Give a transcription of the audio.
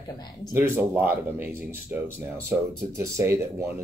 Recommend? There's a lot of amazing stoves now. So to say that one